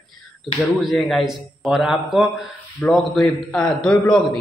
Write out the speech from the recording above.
तो जरूर जाएं गाइस। और आपको ब्लॉग दो ब्लॉग।